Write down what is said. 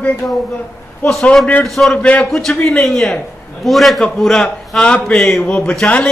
का होगा। वो 100-150 रुपया कुछ भी नहीं है, पूरे का पूरा आप वो बचा लें।